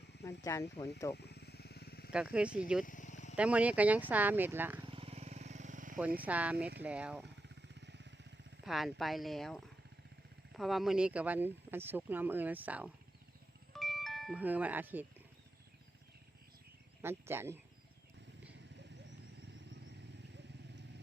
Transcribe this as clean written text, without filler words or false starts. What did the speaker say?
วันจันทร์ฝนตก ก็คือสิหยุด แต่มื้อนี้ก็ยังซาเม็ดละ ฝนซาเม็ดแล้ว ผ่านไปแล้ว เพราะว่ามื้อนี้ก็วันศุกร์เนาะ มื้ออื่นวันเสาร์ มื้อฮือวันอาทิตย์ วันจันทร์